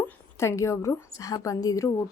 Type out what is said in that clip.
ತಂಗಿಯೊಬ್ಬರು ಸಹ ಬಂದಿದ್ದರು.